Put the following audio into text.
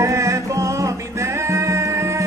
Dominé.